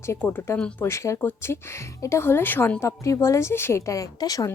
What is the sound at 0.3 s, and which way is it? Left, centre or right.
A woman's voice, left.